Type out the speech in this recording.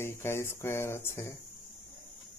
কাই square আছে।